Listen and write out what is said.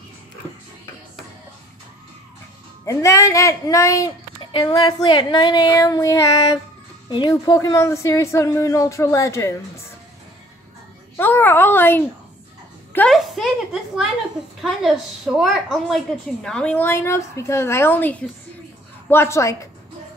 And then at 9, and lastly at 9 a.m. we have a new Pokemon the series Sun Moon Ultra Legends. Overall, I gotta say that this lineup is kind of short, unlike the Toonami lineups, because I only watch like